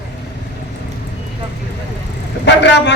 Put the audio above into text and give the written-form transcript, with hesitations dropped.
பண்றா.